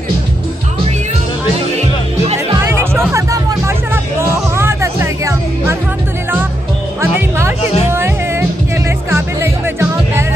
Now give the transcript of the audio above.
Finally show खत्म और माशाल्लाह बहुत अच्छा गया अल्हम्दुलिल्लाह। और मेरी माँ की दुआएं हैं कि मैं इस काबिल नहीं हूँ, मैं जहाँ पैर।